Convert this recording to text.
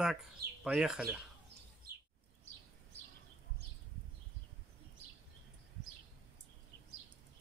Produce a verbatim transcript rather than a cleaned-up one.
Так, поехали.